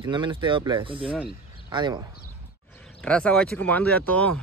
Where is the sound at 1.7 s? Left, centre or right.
Centre.